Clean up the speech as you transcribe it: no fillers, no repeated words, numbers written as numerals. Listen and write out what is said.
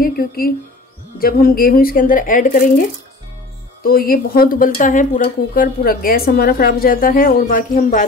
क्योंकि जब हम गेहूं इसके अंदर ऐड करेंगे तो ये बहुत उबलता है, पूरा कुकर पूरा गैस हमारा ख़राब हो जाता है और बाकी हम बाद।